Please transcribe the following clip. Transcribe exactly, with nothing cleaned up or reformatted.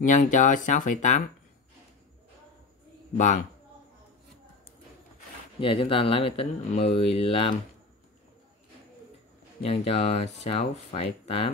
Nhân cho sáu phẩy tám bằng. Giờ chúng ta lấy máy tính mười lăm nhân cho sáu phẩy tám.